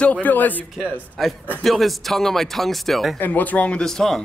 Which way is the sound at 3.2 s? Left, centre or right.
Left.